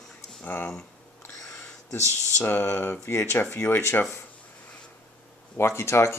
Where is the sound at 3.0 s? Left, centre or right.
Left.